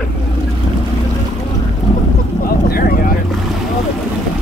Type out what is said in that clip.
Oh, there I got it.